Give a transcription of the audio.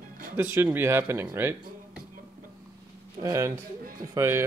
This shouldn't be happening, right? And if I